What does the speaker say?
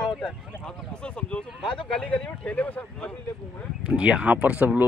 यहाँ पर सब लोग।